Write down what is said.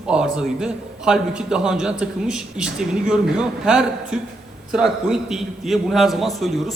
Arızalıydı. Halbuki daha önceden takılmış, işlevini görmüyor. Her tüp track point değil diye bunu her zaman söylüyoruz.